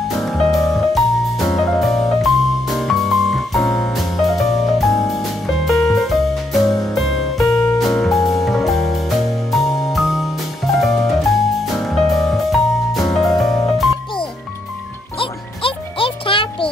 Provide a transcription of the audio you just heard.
It's Cappy.